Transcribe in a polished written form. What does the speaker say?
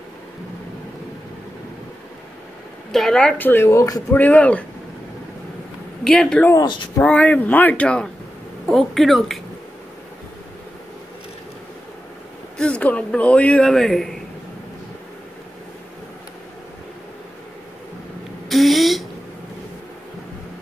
That actually works pretty well. Get lost, Prime, my turn. Okie dokie. This is gonna blow you away.